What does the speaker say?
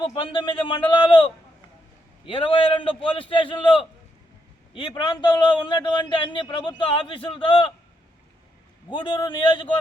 19 మండలాలు, 22 పోలీస్ స్టేషన్లు, ఈ ప్రాంతంలో ఉన్నటువంటి అన్ని ప్రభుత్వ ఆఫీసులతో గూడూరు నియోజకవర్గ.